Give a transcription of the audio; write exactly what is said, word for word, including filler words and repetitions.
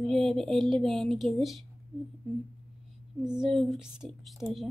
Videoya bir elli beğeni gelir. Size öbür siteyi göstereceğim.